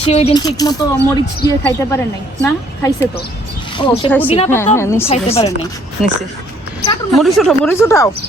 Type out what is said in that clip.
সে ওই দিন ঠিক মতো মরিচ দিয়ে খাইতে পারে নাই, না খাইছে তো? ও সে পুদিনা পাতা খাইতে পারে নাই। নিচে মরিচ উঠাও, মরিচ উঠাও।